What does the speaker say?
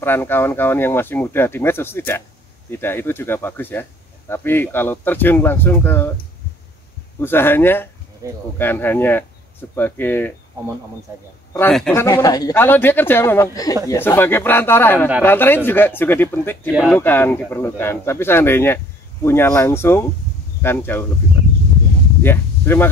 Peran kawan-kawan yang masih muda di medsos tidak, itu juga bagus ya. Tapi kalau terjun langsung ke usahanya, bukan hanya sebagai Omon-omon saja. Peran, bukan omon, kalau dia kerja memang sebagai perantara. Perantara itu juga diperlukan. Tapi seandainya punya langsung kan jauh lebih bagus. Ya, terima.